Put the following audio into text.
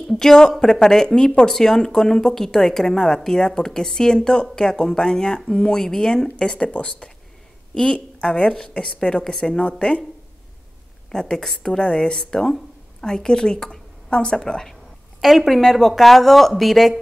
Yo preparé mi porción con un poquito de crema batida porque siento que acompaña muy bien este postre. Y a ver, espero que se note la textura de esto. Ay, qué rico. Vamos a probar. El primer bocado directo.